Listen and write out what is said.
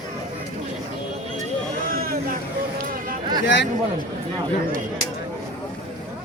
আপনি বলেন।